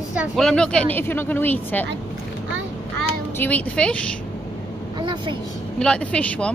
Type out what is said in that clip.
Well, I'm not getting it if you're not going to eat it. Do you eat the fish? I love fish. You like the fish one?